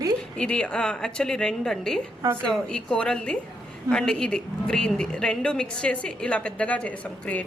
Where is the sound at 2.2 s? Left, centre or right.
Right.